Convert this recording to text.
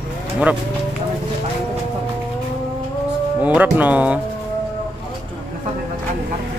Murep. Murep no.